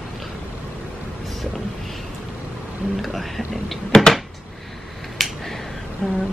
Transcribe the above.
So I'm gonna go ahead and do that.